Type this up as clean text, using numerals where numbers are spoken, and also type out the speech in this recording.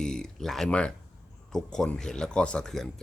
ร้ายมาก ทุกคนเห็นแล้วก็สะเทือนใจ